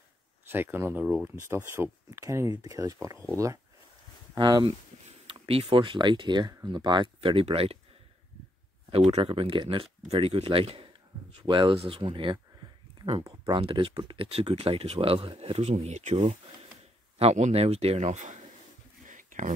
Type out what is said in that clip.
Cycling on the road and stuff, so kind of need the Kelly Spot holder. B-Force light here on the back, very bright. I would recommend getting it, very good light, as well as this one here. I can't remember what brand it is, but it's a good light as well. It was only €8. That one there was dear enough. Can't remember.